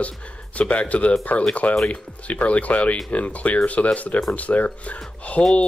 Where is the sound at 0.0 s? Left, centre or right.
Left.